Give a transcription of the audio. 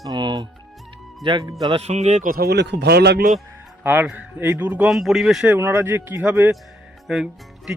ও, যাক, দাদার সঙ্গে কথা বলে খুব ভালো লাগলো। আর এই দুর্গম পরিবেশে ওনারা যে কীভাবে।